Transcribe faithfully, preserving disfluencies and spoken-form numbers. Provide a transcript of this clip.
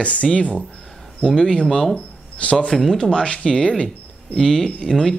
Agressivo, o meu irmão sofre muito mais que ele e, e no